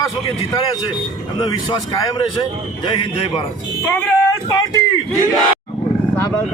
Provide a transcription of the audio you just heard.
કે જીતાડ્યા છે, એમનો વિશ્વાસ કાયમ રહેશે. જય હિન્દ, જય ભારત. કોંગ્રેસ પાર્ટી.